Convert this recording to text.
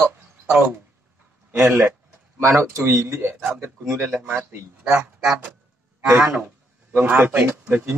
Telu. Elek. Manuk cuwilik tak hampir gunung leleh mati. Lah kan anu. Wong daging.